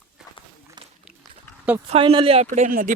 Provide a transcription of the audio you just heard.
તો ફાઇનલી આપણે નદી.